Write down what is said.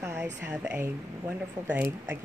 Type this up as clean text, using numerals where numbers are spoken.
Guys, have a wonderful day.